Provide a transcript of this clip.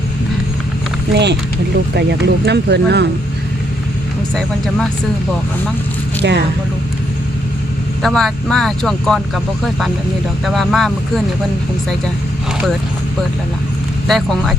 แน่เพิ่นลูกก็อยากลูกน้ำเพิ่นเนาะ สงสัยเพิ่นจะมาซื้อบอกแล้วมั้ง จ้า บ่รู้แต่ว่ามาช่วงก่อนก็บ่เคยฝันแบบนี้ดอก แต่ว่ามาเมื่อคืนนี่เพิ่นสงสัยจะเปิดแล้วล่ะ แต่ของอา